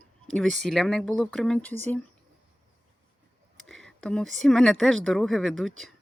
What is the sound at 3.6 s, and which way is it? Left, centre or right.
Speech, centre.